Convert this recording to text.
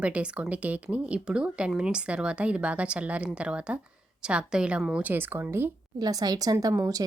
పెట్టేసుకోండి కేక్ని. ఇప్పుడు 10 మినిట్స్ తర్వాత ఇది బాగా చల్లారిన తర్వాత చాక్తో ఇలా మూవ్ చేసుకోండి. ఇలా సైడ్స్ అంతా మూవ్.